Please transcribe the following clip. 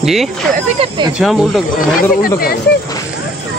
जी। तो ऐसे करते हैं। अच्छा, हम उल्टा, हैदर उल्टा कर।